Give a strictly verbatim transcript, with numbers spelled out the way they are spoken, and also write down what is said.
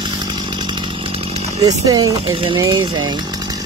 This thing is amazing.